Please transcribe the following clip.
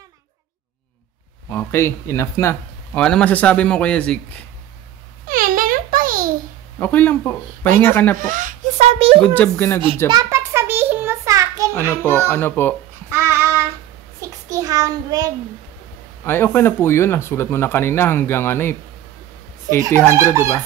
Okay, enough na. O, ano masasabi mo, Kuya Zeke? Eh, meron pa eh. Okay lang po. Pahinga ka na po. Sabihin Good job ka na, good job. Dapat sabihin mo sa akin. Ano po? Ano po? 60, 100. Ay, okay na po yun. Nasulat mo na kanina hanggang ano eh, 800, di ba?